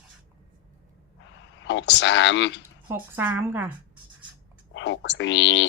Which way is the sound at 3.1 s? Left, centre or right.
Centre.